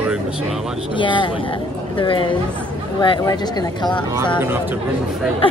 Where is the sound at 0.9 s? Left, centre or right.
Centre.